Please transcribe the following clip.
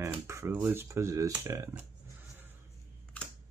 Privileged position.